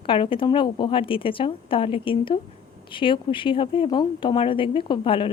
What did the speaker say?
কারোকে তোমরা উপহার দিতে চাও, তাহলে কিন্তু সেও খুশি হবে এবং তোমারও দেখবে খুব ভালো।